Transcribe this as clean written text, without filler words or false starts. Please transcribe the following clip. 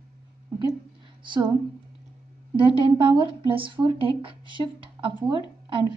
Okay, so the 10 power plus 4 take shift upward and.